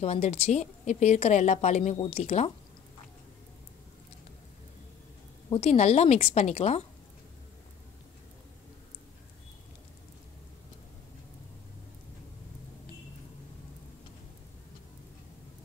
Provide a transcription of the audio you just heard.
வந்துடுச்சு. இப்போ இருக்கிற எல்லா பாலையுமே ஊற்றிக்கலாம். ஊற்றி நல்லா மிக்ஸ் பண்ணிக்கலாம்.